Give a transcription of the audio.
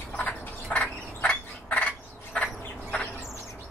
(no speech)